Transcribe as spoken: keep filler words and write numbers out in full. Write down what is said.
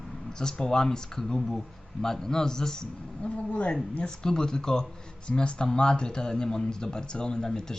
zespołami z klubu, no, zes- no w ogóle nie z klubu, tylko z miasta Madryt, ale nie mam nic do Barcelony, dla mnie też.